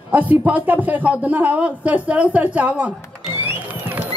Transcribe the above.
Ez sîpas kem xêrxatina hewa ser seran ser çavan.